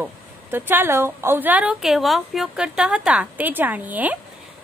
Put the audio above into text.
તો ચાલો, ઓજારો કેવા ઉપયોગ કરતા હતા તે જાણીએ.